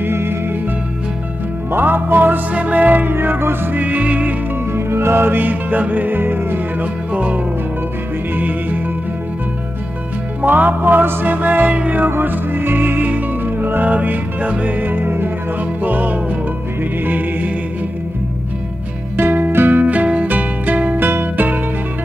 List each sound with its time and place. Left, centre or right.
0.0 s music: right
1.7 s music: right
2.5 s music: right
3.8 s music: right
4.7 s music: right
6.8 s music: right
10.4 s music: right
12.2 s music: right
19.1 s music: right
19.8 s music: right
21.0 s music: right